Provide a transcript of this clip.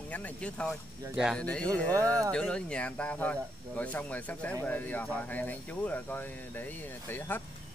Nhánh này trước thôi. Dạ. Để chữa lửa nhà người ta thôi. Rồi xong rồi sắp xếp rồi giờ họ hẹn chú là coi để tỉa hết.